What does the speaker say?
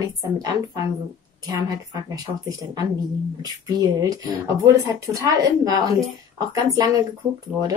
Nichts damit anfangen. So, die haben halt gefragt, wer schaut sich denn an, wie jemand spielt. Obwohl es halt total in war und auch ganz lange geguckt wurde.